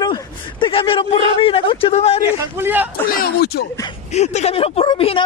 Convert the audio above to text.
Te cambiaron por Romina, concha tu madre. Culeo mucho. Te cambiaron por Romina.